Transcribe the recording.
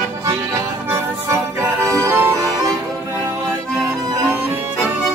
Tirando a sua casa,